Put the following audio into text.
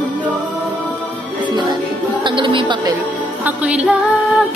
Sira. Tanggalin mo yung papel. Ako'y lagi.